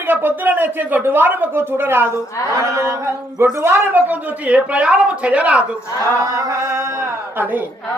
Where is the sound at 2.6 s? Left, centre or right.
Right.